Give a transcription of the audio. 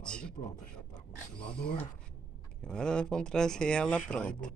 Quase pronta, já tá com o selador. Agora nós vamos trazer ela pronta.